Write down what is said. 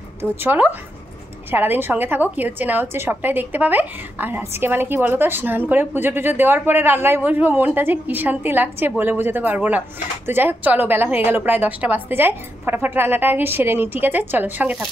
তো চলো সারাদিন সঙ্গে থাকো, কি হচ্ছে না হচ্ছে সবটাই দেখতে পাবে। আর আজকে মানে কি বলো তো, স্নান করে পুজো টুজো দেওয়ার পরে রান্নায় বসবো, মনটা যে কি শান্তি লাগছে বলে বোঝাতে পারবো না। তো যাই হোক চলো, বেলা হয়ে গেল, প্রায় 10টা বাজতে যায়, ফটাফট রান্নাটা আগে সেরে নিই, ঠিক আছে? চলো সঙ্গে থাকো।